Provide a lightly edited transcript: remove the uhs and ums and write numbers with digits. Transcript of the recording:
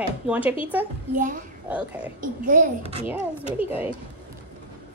Okay, you want your pizza? Yeah. Okay. It's good. Yeah, it's really good.